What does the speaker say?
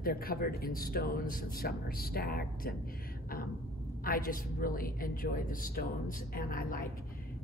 They're covered in stones and some are stacked, and I just really enjoy the stones, and I like